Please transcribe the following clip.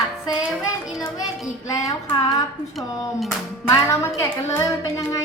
เซเว่นอีเลฟเว่นอีกแล้วครับผู้ชม มาเรามาแกะกันเลยมันเป็นยังไง